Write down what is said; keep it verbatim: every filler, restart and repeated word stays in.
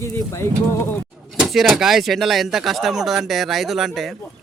చూసిరా గాయస్, ఎండలో ఎంత కష్టం ఉంటుందంటే రైతులు అంటే.